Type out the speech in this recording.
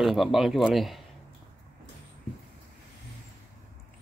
Bang cuba leh.